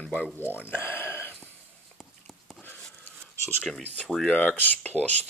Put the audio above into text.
By 1. So it's going to be 3x plus